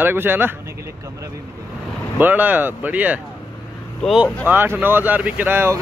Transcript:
सारा कुछ है ना, सोने के लिए कमरा भी मिलेगा, बड़ा बढ़िया है। तो 8-9 हज़ार भी किराया होगा।